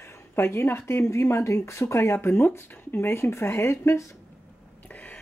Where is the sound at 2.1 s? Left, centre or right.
Left.